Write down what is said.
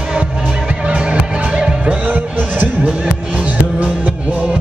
From his doings during the war.